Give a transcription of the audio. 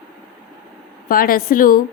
వాడసలు.